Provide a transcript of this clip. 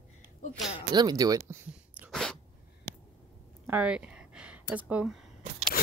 Oh, girl. Let me do it. Alright, let's go.